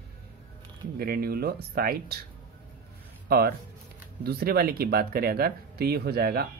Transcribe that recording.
Granulocyte. और दूसरे वाले की बात करें अगर तो ये हो जाएगा